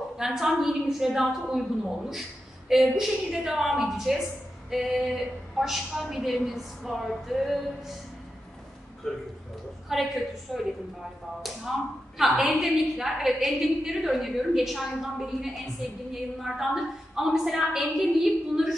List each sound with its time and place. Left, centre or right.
0.2 s a woman's voice: centre
2.7 s a woman's voice: centre
9.0 s a woman's voice: centre